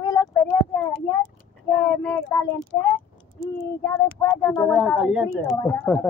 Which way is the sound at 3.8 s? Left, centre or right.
Centre.